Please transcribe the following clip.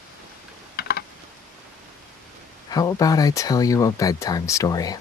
How about I tell you a bedtime story?